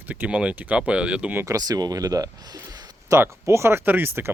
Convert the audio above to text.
Такий маленький капає, я думаю, красиво виглядає. Так, по характеристикам.